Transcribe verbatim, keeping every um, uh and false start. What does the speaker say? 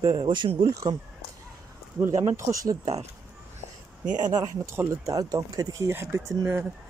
واش نقول لكم، نقول كاع ما ندخلش للدار، mais أنا راح ندخل للدار. donc هذيك هي، حبيت.